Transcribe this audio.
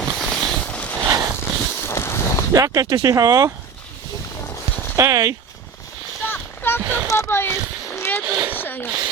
Jak to się jechało? Ej! Tamta baba jest nie do ruszenia.